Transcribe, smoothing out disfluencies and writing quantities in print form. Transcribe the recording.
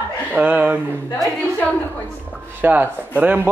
Давайте еще кто хочет. Сейчас. Рэмбо.